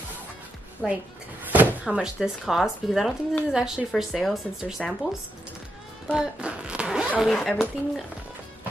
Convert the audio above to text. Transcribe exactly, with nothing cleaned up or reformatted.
Like how much this costs, because I don't think this is actually for sale since they're samples. But I'll leave everything.